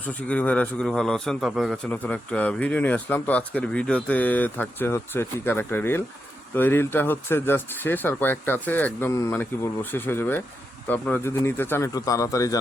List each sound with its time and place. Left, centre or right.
0.1 s a man's voice: centre